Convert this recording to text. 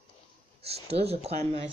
Those are quite nice.